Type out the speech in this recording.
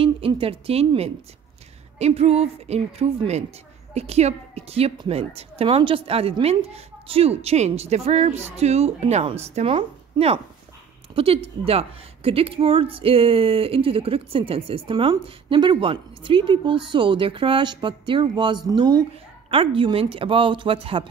Entertainment. Improve, improvement. Equip, equipment. تمام، just added ment to change the verbs to nouns. تمام. Now put it the correct words into the correct sentences. تمام. Number one, three people saw the crash, but there was no argument about what happened.